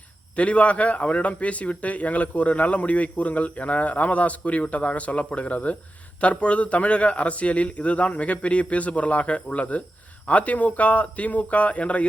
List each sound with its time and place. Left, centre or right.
0.3 s a man's voice: left